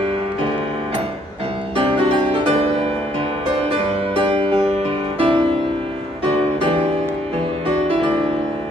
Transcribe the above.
(no speech)